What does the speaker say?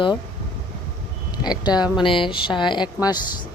একটা মানে এক মাস।